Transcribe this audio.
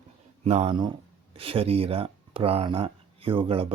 ನಾನು, ಶರೀರ, ಪ್ರಾಣ ಇವುಗಳ.